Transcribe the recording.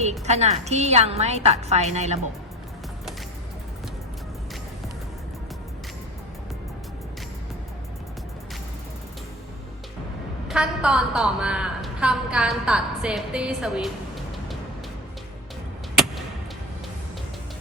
ขณะที่ยังไม่ตัดไฟในระบบ ขั้นตอนต่อมาทำการตัด Safety Switch.